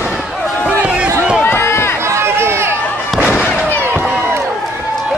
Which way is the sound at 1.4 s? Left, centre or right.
Left.